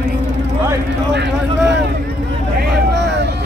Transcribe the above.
Right, right lane. Right lane.